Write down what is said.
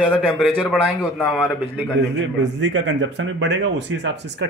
ज़्यादा टेम्परेचर बढ़ाएंगे उतना हमारा बिजली का कंजप्शन भी बढ़ेगा, उसी हिसाब से इसका।